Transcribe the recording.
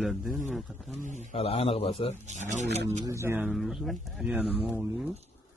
Men qayerdan? Hali aniq emas, a? Ha, o'zimizni jiyanimiz u, jiyanim o'g'li.